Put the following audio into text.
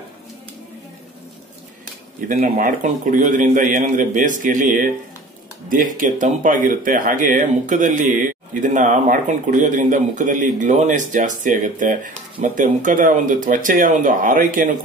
ಇದನ್ನ ಮಾಡ್ಕೊಂಡು ಕುಡಿಯೋದ್ರಿಂದ ಏನಂದ್ರೆ ಬೇಸಿಗೆಯಲ್ಲಿ ದೇಹಕ್ಕೆ ತಂಪಾಗಿರುತ್ತೆ. ಹಾಗೆ ಮುಖದಲ್ಲಿ ಇದನ್ನ ಮಾಡ್ಕೊಂಡು ಕುಡಿಯೋದ್ರಿಂದ ಮುಖದಲ್ಲಿ ಗ್ಲೋನೆಸ್ ಜಾಸ್ತಿ ಆಗುತ್ತೆ, ಮತ್ತೆ ಮುಖದ ಒಂದು ತ್ವಚೆಯ ಒಂದು ಆರೈಕೆಯನ್ನು.